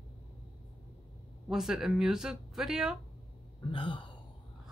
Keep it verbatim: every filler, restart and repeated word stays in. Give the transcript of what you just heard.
Was it a music video? No.